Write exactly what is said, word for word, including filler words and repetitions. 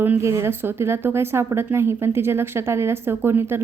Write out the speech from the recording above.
गेलेला असतो. तिला तो काही सापडत नाही, पण तिच्या लक्षात आलेलं असतं कोणी तर.